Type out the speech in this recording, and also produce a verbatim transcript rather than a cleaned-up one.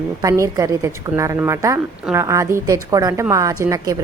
Paneer curry తెచ్చుకున్నారనమాట. అది తెచ్చుకోవడం అంటే మా చిన్నక్కే.